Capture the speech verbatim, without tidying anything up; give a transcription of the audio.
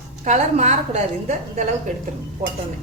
Colour மாறக்கூடாது. இந்த இந்த அளவுக்கு எடுத்துடணும் போட்டோன்னே.